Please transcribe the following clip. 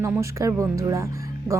নমস্কার বন্ধুরা।